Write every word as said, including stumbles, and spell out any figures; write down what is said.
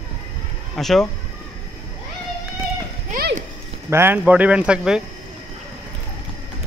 আসো। Band, body band থাকবে।